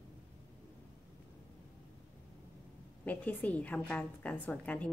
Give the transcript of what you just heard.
เม็ดที่ 4ทำการสวนกันที่